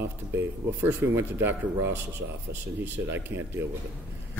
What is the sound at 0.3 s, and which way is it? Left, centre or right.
Speech, right.